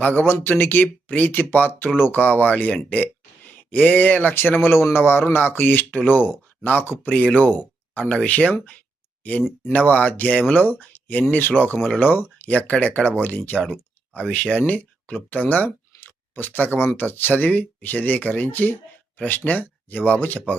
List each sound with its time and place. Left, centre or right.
0.0 s speech: left
4.7 s speech: left
7.1 s speech: left
9.7 s speech: left
14.7 s speech: left